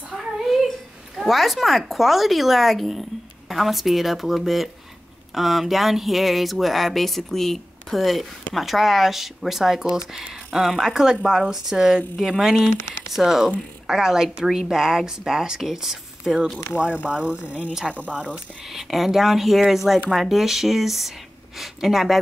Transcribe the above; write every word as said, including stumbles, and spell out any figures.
Sorry. Why is my quality lagging? I'm gonna speed it up a little bit. Um, down here is where I basically put my trash, recycles. Um, I collect bottles to get money, so I got like three bags, baskets filled with water bottles and any type of bottles. And down here is like my dishes in that bag.